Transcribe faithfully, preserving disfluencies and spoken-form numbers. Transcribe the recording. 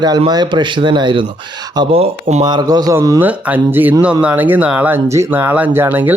അൽമായ പ്രേക്ഷിതനായിരുന്നു. അപ്പോൾ മാർക്കോസ് ഒന്ന് അഞ്ച്, ഇന്നൊന്നാണെങ്കിൽ നാളെ അഞ്ച്, നാളെ അഞ്ചാണെങ്കിൽ.